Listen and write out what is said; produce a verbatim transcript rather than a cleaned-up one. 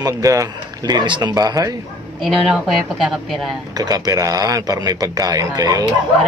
Maglinis ng bahay? Inauna ko kuya pagkakapira. Kakapiraan para may pagkain kayo. Para.